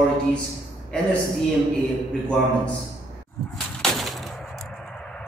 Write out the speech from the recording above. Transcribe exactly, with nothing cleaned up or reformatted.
Authorities N S D M A requirements.